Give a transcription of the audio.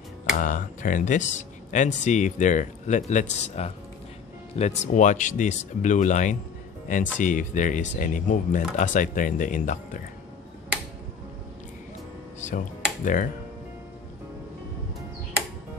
Turn this and see if there, let's watch this blue line and see if there is any movement as I turn the inductor. So there.